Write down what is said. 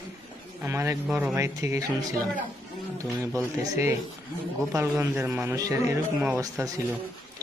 আমার এক বড় ভাই থেকে শুনছিলাম, তো উনি বলতেছে গোপালগঞ্জের মানুষের এরকম অবস্থা ছিল।